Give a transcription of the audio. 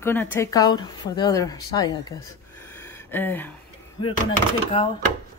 Gonna take out for the other side, I guess. We're gonna take out.